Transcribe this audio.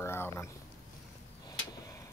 Browning.